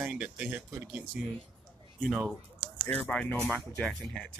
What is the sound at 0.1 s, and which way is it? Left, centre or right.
Speech, centre.